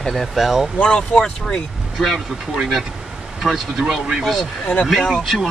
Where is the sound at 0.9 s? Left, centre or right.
Centre.